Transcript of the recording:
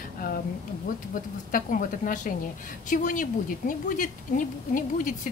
Вот в таком вот отношении. Чего не будет? Не будет.